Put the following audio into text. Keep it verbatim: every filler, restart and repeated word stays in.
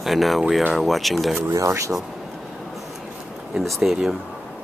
And now we are watching the rehearsal in the stadium.